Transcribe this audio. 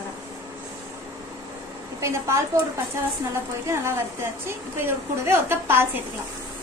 இப்போ இந்த பால் பவுடர் பச்சை வாசனை நல்லா போயிட்டு நல்லா வறுத்தாச்சு. இப்போ இதோட கூடவே ஒரு கப் பால் சேர்த்துக்கலாம்.